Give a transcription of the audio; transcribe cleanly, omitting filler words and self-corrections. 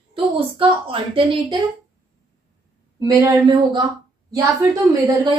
तो उसका alternative mirror में होगा, या फिर तो मिरर का।